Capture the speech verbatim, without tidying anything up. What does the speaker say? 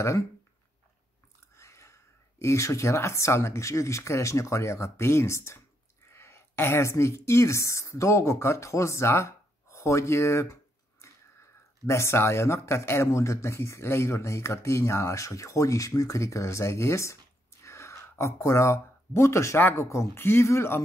És hogyha rád szállnak, és ők is keresni akarják a pénzt, ehhez még írsz dolgokat hozzá, hogy beszálljanak, tehát elmondod nekik, leírod nekik a tényállást, hogy hogy is működik ez az egész, akkor a butaságokon kívül,